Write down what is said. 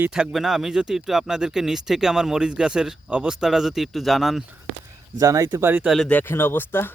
থাকবে না। আমি যদি একটু আপনাদেরকে নিচ থেকে আমার মরিচ গাছের অবস্থাটা যদি একটু জানাইতে পারি তাহলে দেখেন অবস্থা।